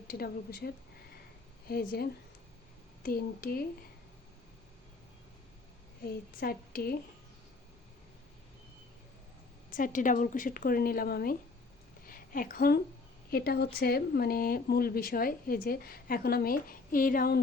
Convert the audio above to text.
একটি double crochet, এই যে তিনটি, এই চারটি, চারটি ডাবল ক্রোশেট করে নিলাম আমি। এখন এটা হচ্ছে মানে মূল বিষয়, এই যে এখন আমি এই রাউন্ড।